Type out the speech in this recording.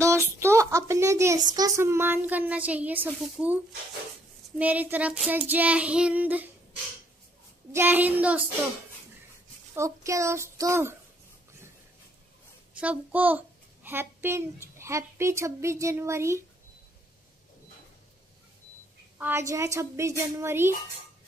दोस्तों, अपने देश का सम्मान करना चाहिए सबको। मेरी तरफ से जय हिंद, जय हिंद दोस्तों। ओके दोस्तों, सबको हैप्पी हैप्पी 26 जनवरी। आज है 26 जनवरी।